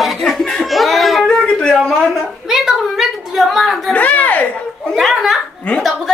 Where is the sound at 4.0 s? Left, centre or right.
Left.